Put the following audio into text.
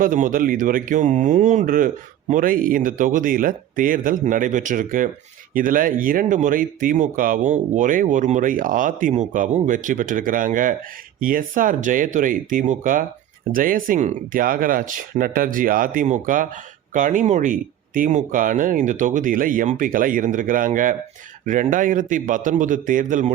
முதல் இதுவரைக்கும் 3 முறை இந்த தொகுதியில் தேர்தல் நடைபெற்றிருக்கு. இதில் 2 முறை திமுகவும் ஒரே ஒரு முறை அதிமுகவும் வெற்றி பெற்றிருக்கிறாங்க. SR Jayathurai திமுக, ஜெயசிங் தியாகராஜ் நட்டர்ஜி அதிமுக, கனிமொழி திமுகன்னு இந்த தொகுதியில் எம்பிக்களாக இருந்திருக்கிறாங்க. 2019 தேர்தல்.